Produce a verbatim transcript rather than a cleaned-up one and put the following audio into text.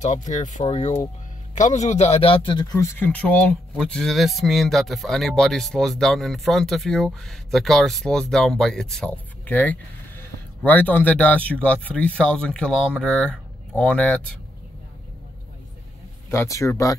Up here for you. Comes with the adapted cruise control, which this means that if anybody slows down in front of you, the car slows down by itself. Okay, right on the dash you got three thousand kilometer on it. That's your back.